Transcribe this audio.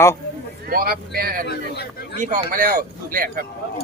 บอครับแม่อันมีทองมาแล้วลูกแรกครับ